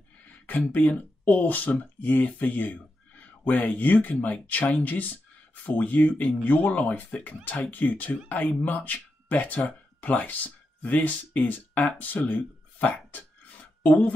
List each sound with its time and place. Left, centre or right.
0.5 s speech: left